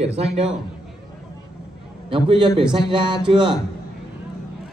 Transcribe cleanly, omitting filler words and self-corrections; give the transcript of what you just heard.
Biển Xanh đâu? Nhóm Quy Nhơn Biển Xanh ra chưa?